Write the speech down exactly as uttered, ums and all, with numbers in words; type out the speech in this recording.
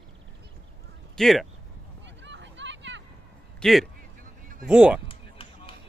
Киря. Кирь. Во.